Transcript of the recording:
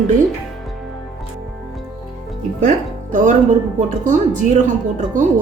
இப்போ துவரம் பருப்பு போட்டிருக்கோம், ஜீரகம் போட்டிருக்கோம்.